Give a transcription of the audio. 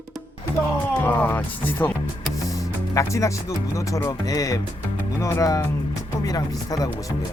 와, 지지성. 낙지 낚시도 문어처럼, 예, 문어랑 쭈꾸미랑 비슷하다고 보시면 돼요.